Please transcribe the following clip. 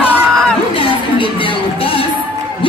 You guys can get down with us.